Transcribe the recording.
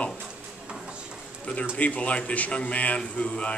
But there are people like this young man who I